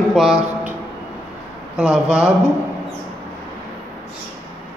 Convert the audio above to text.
Quarto, lavabo.